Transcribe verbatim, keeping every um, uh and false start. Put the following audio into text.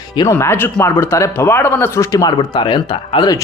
ಏನೋ ಮ್ಯಾಜಿಕ್ ಮಾಡಿಬಿಡ್ತಾರೆ, ಪವಾಡವನ್ನ ಸೃಷ್ಟಿ ಮಾಡಿಬಿಡ್ತಾರೆ ಅಂತ. ಆದ್ರೆ.